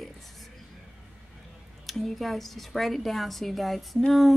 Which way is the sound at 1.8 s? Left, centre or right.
Centre.